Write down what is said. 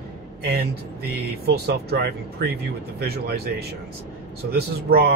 And the full self-driving preview with the visualizations. So this is raw.